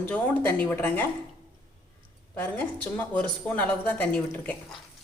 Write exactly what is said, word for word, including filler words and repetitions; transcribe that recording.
கொஞ்சோண்டு தண்ணி விட்றேங்க. பாருங்கள், சும்மா ஒரு ஸ்பூன் அளவுக்கு தான் தண்ணி விட்டுருக்கேன்.